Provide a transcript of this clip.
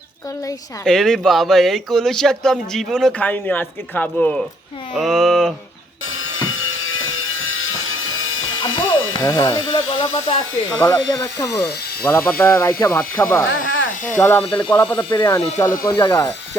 কলই শাক। এরে বাবা, এই কলই শাক তো আমি জীবনও খাইনি, আজকে খাবো। ও হ্যাঁ। অনেকগুলো কলা পাতা আছে, কলা দিয়ে ভাত খাবো। কলা পাতা রাইখা ভাত খাবা? চলো আমি তাহলে কলা পাতা পেরে আনি, চলো। কোন জায়গায়?